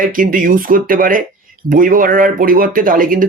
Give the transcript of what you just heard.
কিন্তু ইউজ করতে পারে বৈভব অরোরার পরিবর্তে, তাহলে কিন্তু।